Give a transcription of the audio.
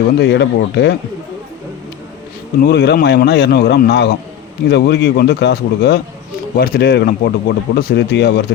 வந்து எடை போட்டு 100 கிராம் அயமனா 200 கிராம் நாகம். இதை உருக்கி கொண்டு கிராஸ் கொடுக்க வறுத்துட்டே இருக்கணும். போட்டு போட்டு போட்டு சிறு தீயாக வறுத்துட்டே.